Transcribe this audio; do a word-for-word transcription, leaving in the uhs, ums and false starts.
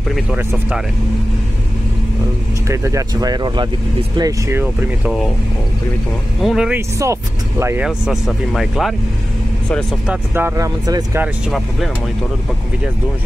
Primit o resoftare. Că îi dădea ceva erori la display și eu primit, o, o primit un, un resoft la el, să, să fim mai clari. S-a resoftat, dar am înțeles că are și ceva probleme monitorul, după cum vedeți, dungi.